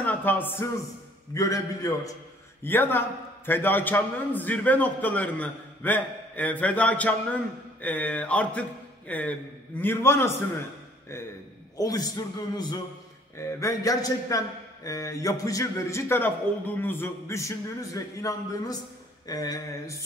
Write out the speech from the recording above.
Hatasız görebiliyor. Ya da fedakarlığın zirve noktalarını ve fedakarlığın artık nirvanasını oluşturduğunuzu ve gerçekten yapıcı, verici taraf olduğunuzu düşündüğünüz ve inandığınız.